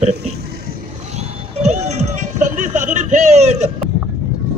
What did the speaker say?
संधी साधून थेट.